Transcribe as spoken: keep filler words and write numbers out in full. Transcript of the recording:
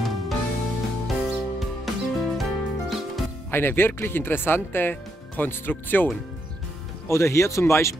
Eine wirklich interessante Konstruktion. Oder hier zum Beispiel.